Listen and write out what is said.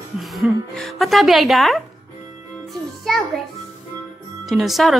Wat heb jij daar? Dinosaurus. Dinosaurus.